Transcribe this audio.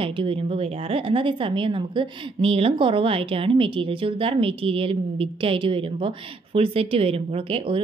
ആയിട്ട് വരുമ്പോൾ വരാറ്. എന്നാൽ അതേസമയം നമുക്ക് നീളം കുറവായിട്ടാണ് മെറ്റീരിയൽ, ചുരിദാർ മെറ്റീരിയൽ ബിറ്റായിട്ട് വരുമ്പോൾ ഫുൾ സെറ്റ് വരുമ്പോഴൊക്കെ ഒരു